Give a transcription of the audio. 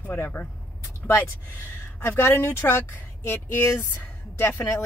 Whatever. But I've got a new truck. It is definitely